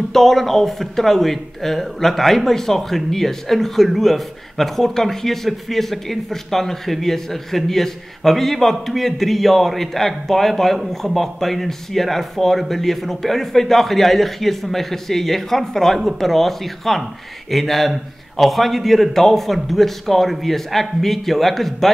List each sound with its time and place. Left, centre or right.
0.1 s speech: centre